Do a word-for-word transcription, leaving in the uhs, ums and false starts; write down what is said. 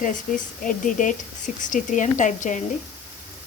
Recipes at the rate sixty three అని type చేయండి.